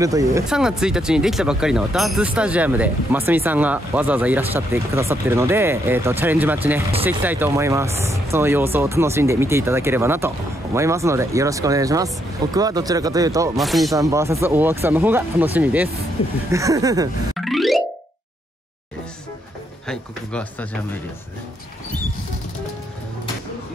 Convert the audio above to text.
という。3月1日にできたばっかりのダーツスタジアムでますみさんがわざわざいらっしゃってくださってるので、チャレンジマッチねしていきたいと思います。その様子を楽しんで見ていただければなと思いますので、よろしくお願いします。僕はどちらかというとますみさん VS 大枠さんの方が楽しみです。はい、ここがスタジアムエリアですね。